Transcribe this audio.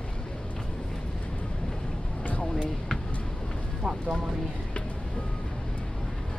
Coney. Want the money.